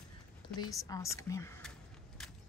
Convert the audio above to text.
Please ask me.